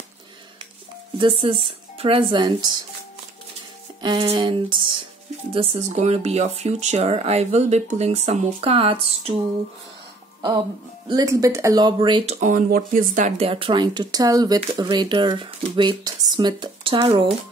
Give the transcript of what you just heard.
This is present and this is going to be your future. I will be pulling some more cards to a little bit elaborate on what is that they are trying to tell with Rider Waite Smith Tarot.